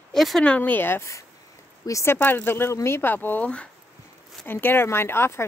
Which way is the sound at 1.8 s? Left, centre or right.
Left.